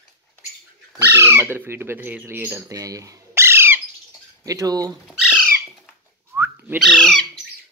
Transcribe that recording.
क्योंकि ये mother feed पे थे इसलिए डरते हैं ये। मिठू मिठू।